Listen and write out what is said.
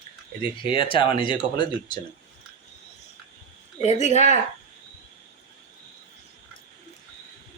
এদিকে খেয়ে যাচ্ছে, আমার নিজের কপালে জুটছে না। এদিক হ্যাঁ।